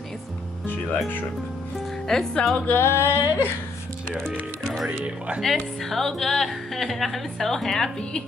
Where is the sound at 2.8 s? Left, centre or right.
Left.